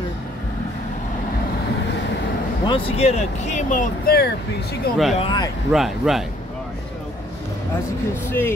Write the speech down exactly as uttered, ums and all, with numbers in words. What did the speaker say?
Once you get a chemotherapy, she gonna Right. be all right. Right, right. All right. So as you can see.